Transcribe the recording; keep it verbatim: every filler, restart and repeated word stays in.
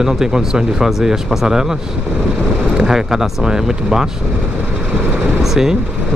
Não tem condições de fazer as passarelas, a arrecadação é muito baixa. Sim.